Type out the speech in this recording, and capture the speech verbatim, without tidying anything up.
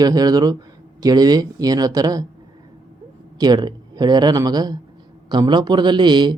ಹೇಳಿದರು, ಕೇಳಿವಿ. ಏನು ಹೇಳ್ತಾರೆ ಕೇಳ್ರಿ. ಹೇಳ್ಯಾರ ನಮಗೆ ಕಮಲಾಪುರದಲ್ಲಿ.